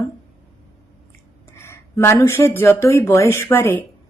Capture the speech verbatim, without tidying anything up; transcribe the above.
মানুষের যতই বয়স বাড়ে।